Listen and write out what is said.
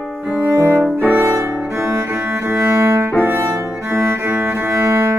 (no speech)